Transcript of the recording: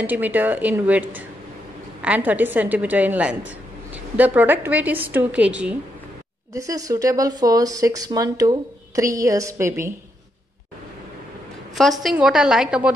Centimeter in width and 30 centimeter in length. The product weight is 2 kg. This is suitable for 6 months to 3 years baby. First thing what I liked about